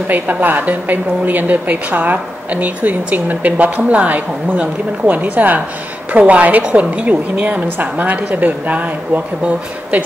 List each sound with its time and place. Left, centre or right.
0.1 s a woman's voice: right